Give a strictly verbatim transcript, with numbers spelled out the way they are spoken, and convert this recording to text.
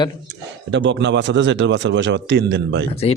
এটা বকনা বাচ্চা দিয়েছে, এটার বাচ্চার বয়স আবার তিন দিন ভাই। আচ্ছা।